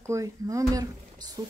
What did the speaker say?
Какой номер?